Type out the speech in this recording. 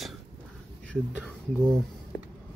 Should go.